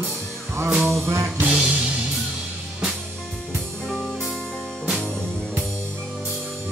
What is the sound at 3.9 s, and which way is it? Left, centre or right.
Music, centre.